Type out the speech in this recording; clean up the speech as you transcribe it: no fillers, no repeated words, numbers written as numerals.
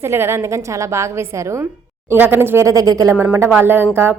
కదా, అందుకని చాలా బాగా వేశారు. ఇంకా అక్కడ నుంచి వేరే దగ్గరికి వెళ్ళామన్నమాట. వాళ్ళు ఇంకా